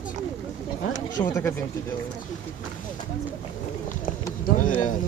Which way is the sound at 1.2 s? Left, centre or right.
Centre.